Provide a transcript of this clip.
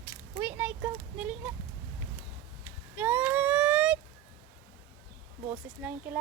Uwi na ikaw. Dali na. Guys! Boses lang yung kilala.